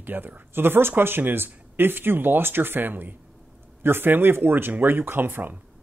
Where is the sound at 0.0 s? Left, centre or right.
Right.